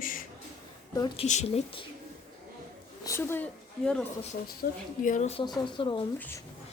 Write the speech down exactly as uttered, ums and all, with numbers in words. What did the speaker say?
Dört kişilik. Şu da yarısı asansör. Yarısı asansör olmuş.